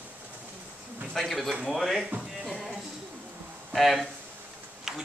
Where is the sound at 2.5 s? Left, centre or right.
Centre.